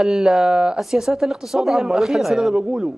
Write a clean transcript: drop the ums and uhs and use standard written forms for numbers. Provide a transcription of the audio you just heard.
السياسات الاقتصادية الأخيرة. طبعا الحديث اللي أنا بقوله.